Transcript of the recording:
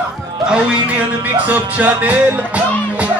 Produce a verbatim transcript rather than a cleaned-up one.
Are we in the mix up channel?